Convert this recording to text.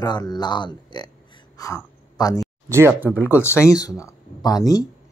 लाल है। हाँ, पानी। जी आपने बिल्कुल सही सुना, पानी।